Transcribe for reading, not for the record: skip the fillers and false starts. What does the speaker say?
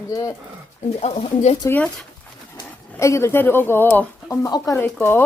이제 저기 하자. 애기들 데려오고 엄마 옷 갈아입고.